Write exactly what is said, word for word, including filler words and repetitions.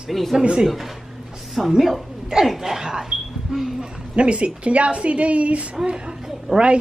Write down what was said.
Let me see. Some milk. That ain't that hot. Let me see. Can y'all see these? Right.